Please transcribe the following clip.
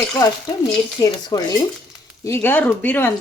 ಬೇಕೋ ಅಷ್ಟು ನೀರು ಸೇರಿಸ್ಕೊಳ್ಳಿ. ಈಗ ರುಬ್ಬಿರುವಂಥ.